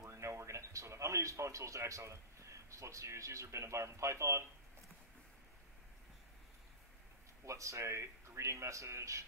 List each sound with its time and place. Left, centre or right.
0.0 s speech: right
7.4 s speech: right